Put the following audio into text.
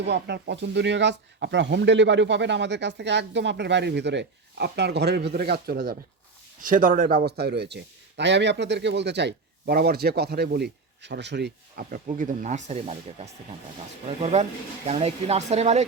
আপনার পছন্দনীয় গাছ আপনার হোম ডেলিভারিও পাবেন আমাদের কাছ থেকে, একদম আপনার বাড়ির ভিতরে, আপনার ঘরের ভিতরে গাছ চলে যাবে, সে ধরনের ব্যবস্থায় রয়েছে। তাই আমি আপনাদেরকে বলতে চাই, বরাবর যে কথাটাই বলি, সরাসরি আপনার প্রকৃত নার্সারি মালিকের কাছ থেকে আপনারা গাছ ক্রয় করবেন। কেননা একটি নার্সারি মালিক।